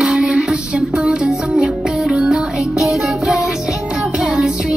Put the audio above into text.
Push and pull 속력으로 너에게 갈게.